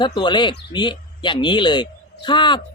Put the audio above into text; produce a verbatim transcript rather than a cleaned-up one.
ถ้าตัวเลขนี้อย่างนี้เลย ถ้า